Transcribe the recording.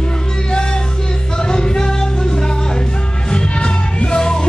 The ashes of another life. No.